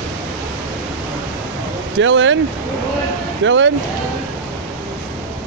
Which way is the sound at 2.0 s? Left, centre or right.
Right.